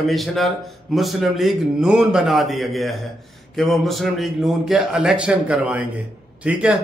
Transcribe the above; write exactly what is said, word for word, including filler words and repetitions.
Commissioner मुस्लिम league नून बना दिया गया है कि वो मुस्लिम लीग नून के इलेक्शन करवाएंगे, ठीक है।